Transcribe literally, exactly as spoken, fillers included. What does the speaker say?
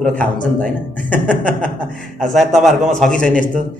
कुरा थाहा हुन्छ नि त होइन। सायद तपाईँहरूकोमा छ कि छैन यस्तो।